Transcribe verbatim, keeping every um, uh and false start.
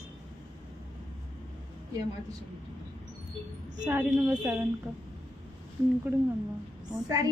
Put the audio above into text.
ஏன் மாற்றி சொல்லிட்டு? Sorry number செவன்க்கா. ம், கொடுங்கம்மா. சாரி.